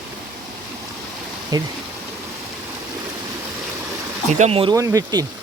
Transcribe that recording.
इथं मुरवून भेटतील.